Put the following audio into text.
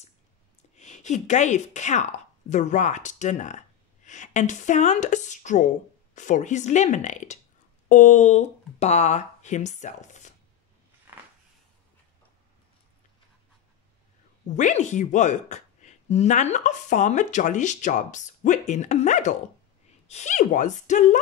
He gave Cow the right dinner and found a straw for his lemonade, all by himself. When he woke, none of Farmer Jolly's jobs were in a muddle. He was delighted.